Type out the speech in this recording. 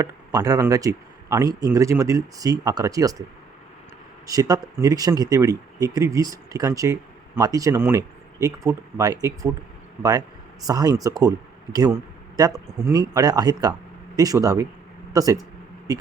पांढऱ्या रंगाची आणि इंग्रजीमधील सी आकाराची असते. शेतात निरीक्षण घेतेवेळी एकरी 20 ठिकाणचे मातीचे नमुने 1 foot by 1 foot by 6 inch खोल घेऊन त्यात हुमणी अळ्या आहेत का ते शोधावे. तसेच.